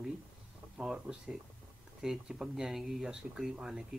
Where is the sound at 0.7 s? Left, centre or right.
Centre.